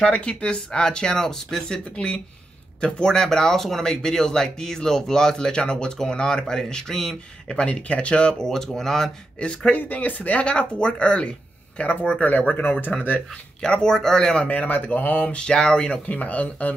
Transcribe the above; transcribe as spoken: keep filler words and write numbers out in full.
Try to keep this uh, channel specifically to Fortnite, but I also want to make videos like these little vlogs to let y'all know what's going on, if I didn't stream, if I need to catch up, or what's going on. This crazy thing is today I got off of work early. Got off work early. I work in overtime today. Got off work early. I'm like, man, I'm about to go home, shower, you know, clean my un un